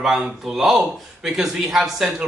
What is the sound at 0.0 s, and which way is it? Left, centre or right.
Speech, centre.